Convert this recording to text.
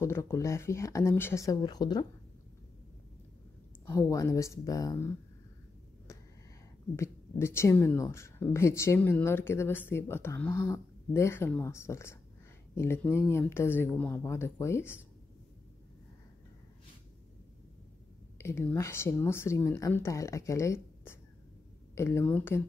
الخضرة كلها فيها. أنا مش هسوي الخضرة، هو أنا بس بتشم النار، بتشم النار كده بس يبقى طعمها داخل مع الصلصة، الاتنين يمتزجوا مع بعض كويس. المحشي المصري من أمتع الأكلات اللي ممكن.